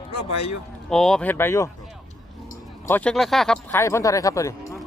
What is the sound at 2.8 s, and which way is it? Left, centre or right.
Speech, centre.